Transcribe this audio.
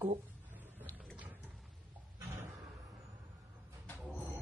5。